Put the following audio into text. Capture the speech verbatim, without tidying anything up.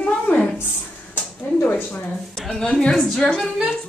Moments in Deutschland. And then here's German.